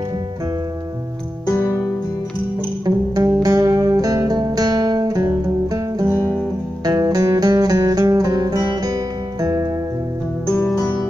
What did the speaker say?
(no speech)